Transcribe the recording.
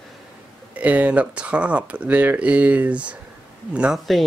And up top there is nothing.